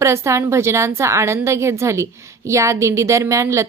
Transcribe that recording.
प्रस्थान भजनांचा आनंद घेत झाली. या दिंडीदरम्यान.